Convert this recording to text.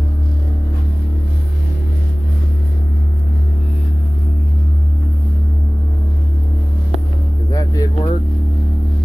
Because that did work.